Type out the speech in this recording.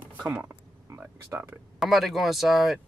Come on, stop it. I'm about to go inside.